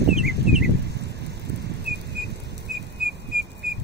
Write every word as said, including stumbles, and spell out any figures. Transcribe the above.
(no speech)